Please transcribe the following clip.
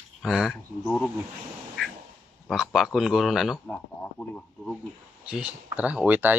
Ha? Durog ni. Pakpakon guro na no? Na, ako ni ba? Durog ni. Sige, tara, uwi tayo.